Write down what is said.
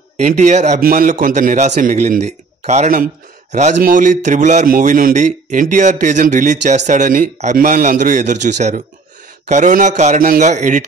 ఎన్టీఆర్ అభిమానులకు కొంత నిరాశ మిగిలింది. కారణం, రాజమౌళి RRR movie నుండి ఎన్టీఆర్ టీజర్ రిలీజ్ చేస్తాడని అభిమానులందరూ ఎదురుచూశారు. కరోనా కారణంగా ఎడిట్.